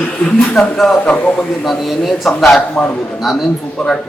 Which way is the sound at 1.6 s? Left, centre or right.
Centre.